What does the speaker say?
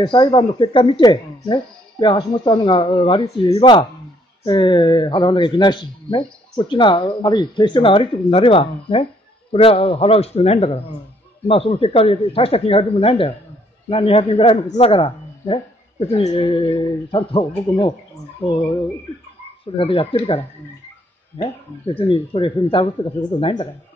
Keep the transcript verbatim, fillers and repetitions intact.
裁判の結果見て、ね、いや、橋本さんが悪いって言えば、えー、払わなきゃいけないし、ね、こっちが悪い、警視庁が悪いってことになれば、ね、これは払う必要ないんだから。まあ、その結果で大した金額でもないんだよ。何、にひゃくえんぐらいのことだから、ね、別に、えー、ちゃんと僕も、それだけやってるから、ね、別にそれ踏み倒すとかそういうことないんだから。